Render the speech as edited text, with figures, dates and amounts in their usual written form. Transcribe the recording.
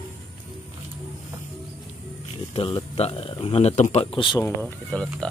Kita letak mana tempat kosong tu, kita letak.